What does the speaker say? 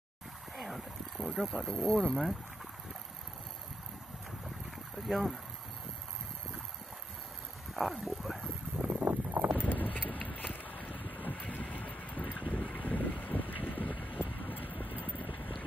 Damn, that's gonna jump out the water, man. Look yonder. Hot boy.